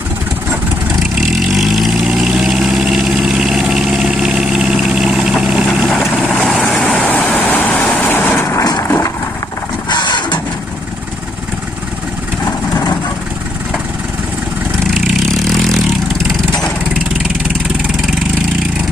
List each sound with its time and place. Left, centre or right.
1.5 s vehicle: centre
6.3 s vehicle: centre
7.1 s vehicle: left
8.8 s a sound: left
9.8 s vehicle: left